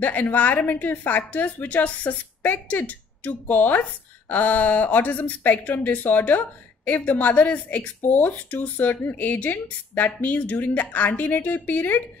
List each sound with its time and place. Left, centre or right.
0.0 s speech: left